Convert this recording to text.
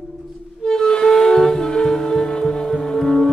(no speech)